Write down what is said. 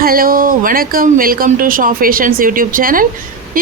Hello, வணக்கம். Welcome to Shah Fashions YouTube channel.